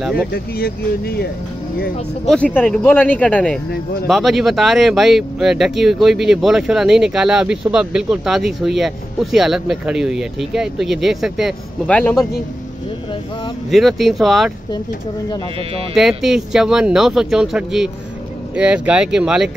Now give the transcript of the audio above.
ये ढकी है कि नहीं है ये? उसी तरह बोला नहीं कटने। बाबा जी बता रहे हैं भाई ढकी हुई कोई भी नहीं, बोला शोला नहीं निकाला, अभी सुबह बिल्कुल ताज़ी हुई है, उसी हालत में खड़ी हुई है। ठीक है, तो ये देख सकते हैं। मोबाइल नंबर जी 0308 3354964 3354964 जी इस गाय के मालिक।